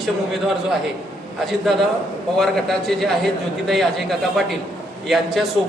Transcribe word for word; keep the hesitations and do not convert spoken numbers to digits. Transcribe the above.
उमेदवार जो आहे, अजितदादा पवार गटाचे जे आहेत ज्योतिताई अजय काका पाटील यांच्यासोबत.